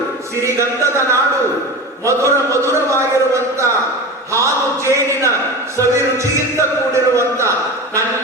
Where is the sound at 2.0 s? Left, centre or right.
Right.